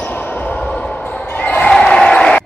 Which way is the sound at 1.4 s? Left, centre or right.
Left.